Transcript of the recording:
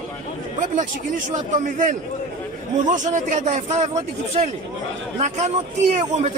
Πρέπει να ξεκινήσουμε από το μηδέν. Μου δώσανε 37 ευρώ την Κυψέλη. Να κάνω τι εγώ με